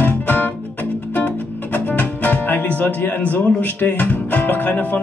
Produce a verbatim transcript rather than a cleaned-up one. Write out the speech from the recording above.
Eigentlich sollte hier ein Solo stehen, doch keiner von